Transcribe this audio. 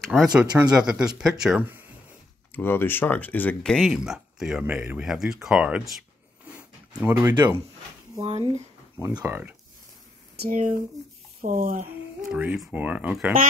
All right, so it turns out that this picture with all these sharks is a game Theo made. We have these cards. And what do we do? 1. One card. 2, 4. 3, 4, okay.